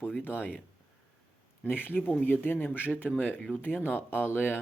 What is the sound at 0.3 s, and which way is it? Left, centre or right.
Speech, left.